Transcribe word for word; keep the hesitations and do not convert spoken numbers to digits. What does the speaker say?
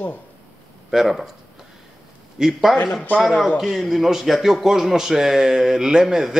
Πέρα από αυτό. Υπάρχει πάρα ο κίνδυνος, γιατί ο κόσμος, ε, λέμε,